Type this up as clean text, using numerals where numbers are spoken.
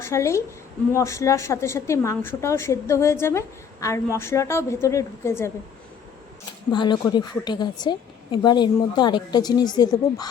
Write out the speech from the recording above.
কষালেই মশলার সাথে সাথে মাংসটাও সেদ্ধ হয়ে যাবে আর মশলাটাও ভেতরে ঢুকে যাবে। ভালো করে ফুটে গেছে। এবার এর মধ্যে আরেকটা জিনিস দিয়ে দেবো।